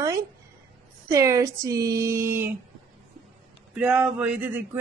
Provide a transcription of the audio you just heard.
30. Bravo, you did a great.